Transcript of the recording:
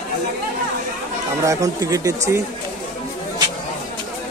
আমরা এখন টিকিট নিচ্ছি।